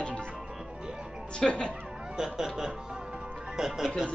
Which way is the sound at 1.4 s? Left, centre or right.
Left.